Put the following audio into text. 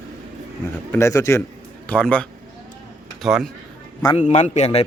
นะครับ เป็นไดสดชื่น ถอนบ่ ถอน มันแปลงใด